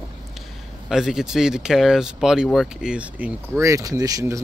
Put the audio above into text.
As you can see, the car's bodywork is in great condition. There's